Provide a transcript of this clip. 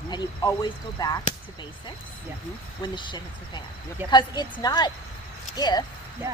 And you always go back to basics when the shit hits the fan. Because it's not if,